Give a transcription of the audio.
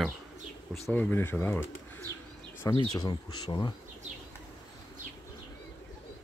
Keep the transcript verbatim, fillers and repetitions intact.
Pocztowe by nie siadały. Samice są puszczone.